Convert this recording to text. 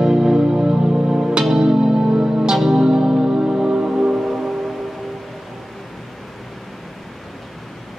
(no speech)